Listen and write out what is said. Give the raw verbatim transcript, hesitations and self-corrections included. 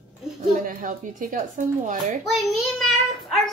I'm gonna help you take out some water. Wait, me and Maverick are.